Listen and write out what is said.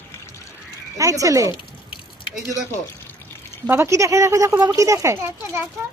এই ছেলে, এই যে দেখো। বাবা কি দেখায়, দেখো দেখো বাবা কি দেখায়। দেখো দেখো।